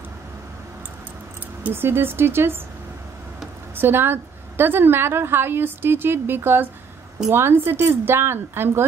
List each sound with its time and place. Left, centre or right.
1.6 s a woman's voice: right
3.7 s a woman's voice: right